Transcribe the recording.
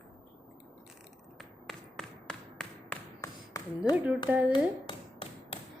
എന്തോ ഇട്ടത്?